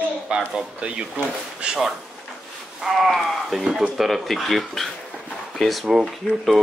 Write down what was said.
Part of the YouTube short. તો YouTube તરફથી gift, Facebook, YouTube.